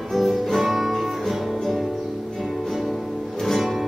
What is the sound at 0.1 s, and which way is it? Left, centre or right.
Music, centre.